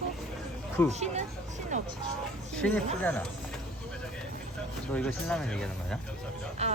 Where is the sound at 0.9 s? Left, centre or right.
Right.